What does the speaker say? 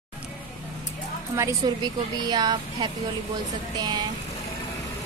हमारी सुरभि को भी आप हैप्पी होली बोल सकते हैं।